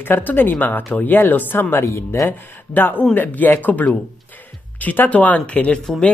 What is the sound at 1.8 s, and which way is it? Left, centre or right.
Speech, left.